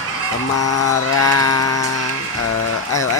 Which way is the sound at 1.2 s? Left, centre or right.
Left.